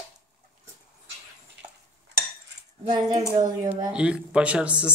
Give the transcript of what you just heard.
Bende bile oluyor be. İlk başarısız.